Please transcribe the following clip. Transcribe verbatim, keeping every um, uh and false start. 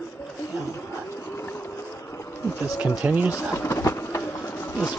If this continues, this